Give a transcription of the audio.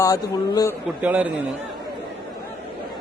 ഭാഗത്ത് ഫുള്ള് കുട്ടികളായിരുന്നു.